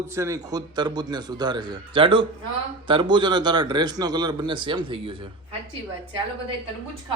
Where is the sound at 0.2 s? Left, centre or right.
Centre.